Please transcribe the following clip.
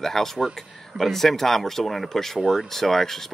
The housework, but at the same time, we're still wanting to push forward. So I actually spoke